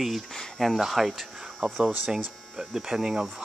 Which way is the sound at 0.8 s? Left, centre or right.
Centre.